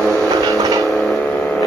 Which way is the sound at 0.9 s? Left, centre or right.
Centre.